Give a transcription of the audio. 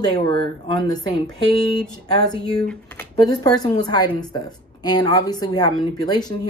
They were on the same page as you, but this person was hiding stuff. And obviously we have manipulation here.